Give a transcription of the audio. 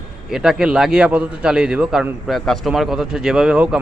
এটাকে লাগিয়ে আপাতত চালিয়ে দিব, কারণ কাস্টমার কথা হচ্ছে যেভাবে হোক।